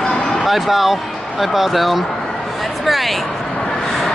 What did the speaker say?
I bow down. That's right.